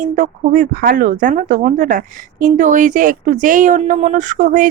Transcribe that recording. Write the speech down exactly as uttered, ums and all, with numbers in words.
কিন্তু খুবই ভালো, জানো তো বন্ধুরা। কিন্তু ওই যে একটু যেই অন্যমনস্ক হয়ে।